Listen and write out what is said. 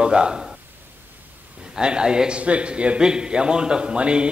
Yoga. And I expect a big amount of money.